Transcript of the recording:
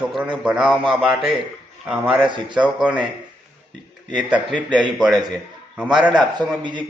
છોકરાને ભણાવવા માટે અમારા શિક્ષકોને એ તકલીફ લેવી પડે છે. અમારા ડાભસરમાં બીજી.